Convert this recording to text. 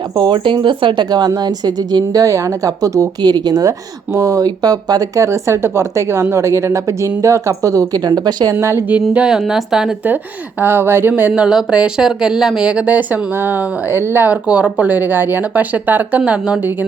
അപ്പോൾ വോട്ടിംഗ് റിസൾട്ടൊക്കെ വന്നതനുസരിച്ച് ജിന്റോയാണ് കപ്പ് തൂക്കിയിരിക്കുന്നത്. ഇപ്പോൾ പതുക്കെ റിസൾട്ട് പുറത്തേക്ക് വന്നു തുടങ്ങിയിട്ടുണ്ട്. അപ്പോൾ ജിൻഡോ കപ്പ് തൂക്കിയിട്ടുണ്ട്. പക്ഷേ എന്നാലും ജിൻഡോ ഒന്നാം സ്ഥാനത്ത് വരും എന്നുള്ളത് പ്രേക്ഷകർക്കെല്ലാം ഏകദേശം എല്ലാവർക്കും ഉറപ്പുള്ളൊരു കാര്യമാണ്. പക്ഷേ തർക്കം നടന്നുകൊണ്ടിരിക്കുന്നത്.